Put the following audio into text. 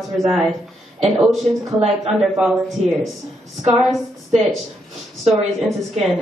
Reside, and oceans collect under fallen tears. Scars stitch stories into skin.